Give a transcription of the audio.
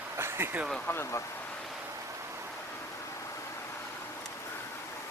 이러면 화면 막.